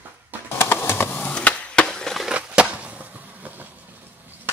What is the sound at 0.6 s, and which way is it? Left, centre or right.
Skateboard, left.